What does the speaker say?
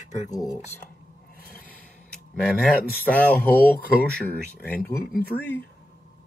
Pickles. Manhattan style whole koshers and gluten-free.